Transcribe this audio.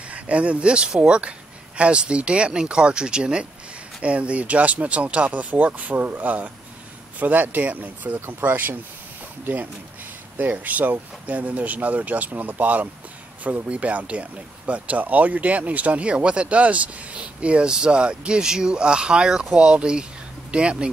And then this fork has the dampening cartridge in it and the adjustments on top of the fork for that dampening, for the compression dampening there. So and then there's another adjustment on the bottom for the rebound dampening. But all your dampening is done here. What that does is gives you a higher quality dampening.